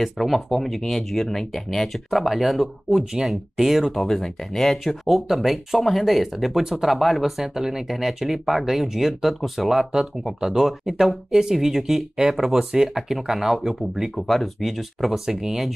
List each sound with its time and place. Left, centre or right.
0.0 s speech: centre